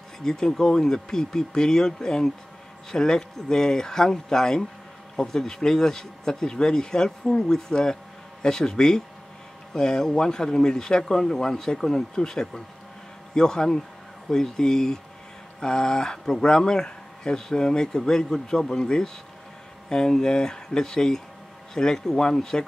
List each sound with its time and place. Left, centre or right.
0.2 s speech: centre